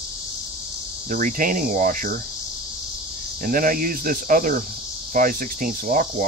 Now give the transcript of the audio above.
the retaining washer, and then I use this other 5/16 lock